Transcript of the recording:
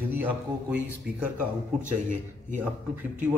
यदि आपको कोई स्पीकर का आउटपुट चाहिए, ये अप टू 50 watt.